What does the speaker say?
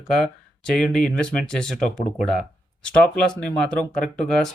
చేయండి. ఇన్వెస్ట్మెంట్ చేసేటప్పుడు కూడా స్టాప్ లాస్ని మాత్రం కరెక్ట్గా.